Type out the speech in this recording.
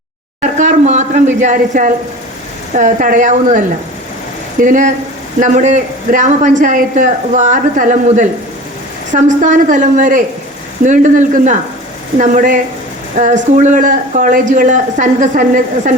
സർക്കാർ മാത്രം വിചാരിച്ചാൽ തടയാവുന്നതല്ല. ഇതിന് നമ്മുടെ ഗ്രാമപഞ്ചായത്ത് വാർഡ് തലം മുതൽ സംസ്ഥാന തലം വരെ നീണ്ടു നിൽക്കുന്ന നമ്മുടെ സ്കൂളുകൾ, കോളേജുകൾ, സന്നദ്ധ.